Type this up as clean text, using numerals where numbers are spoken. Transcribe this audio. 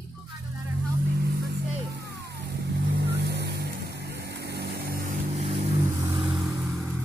People that are helping keep us safe.